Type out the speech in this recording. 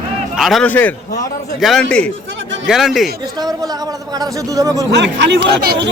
1800-এর guarantee, guarantee. 1800 দুধ হবে গরু। খালি।